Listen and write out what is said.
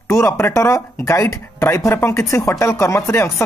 Tour operator, guide, driver ଏବଂ କିଛି hotel କର୍ମଚାରୀ ଅଂଶ।